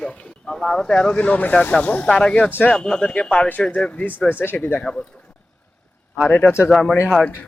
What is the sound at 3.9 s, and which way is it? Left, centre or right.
Speech, left.